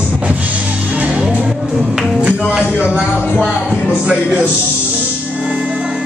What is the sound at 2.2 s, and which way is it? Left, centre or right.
Music, right.